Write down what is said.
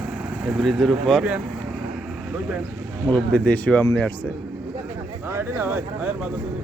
এই ব্রিজের উপর মুরব্বী দেশীয় আম নিয়ে আসছে।